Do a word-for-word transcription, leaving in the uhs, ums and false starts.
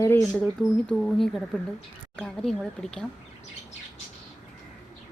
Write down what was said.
വേറെയുണ്ട്, തൂങ്ങി തൂങ്ങി കിടപ്പുണ്ട്. അവരെയും കൂടെ പിടിക്കാം.